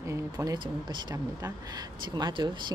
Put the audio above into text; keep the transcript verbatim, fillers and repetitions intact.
예, 보내준 것이랍니다. 지금 아주.